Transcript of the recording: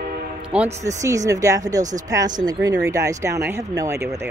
Once the season of daffodils has passed and the greenery dies down, I have no idea where they